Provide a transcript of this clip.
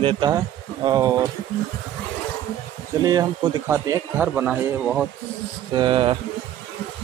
देता है। और चलिए हमको दिखाते हैं घर बना है बहुत।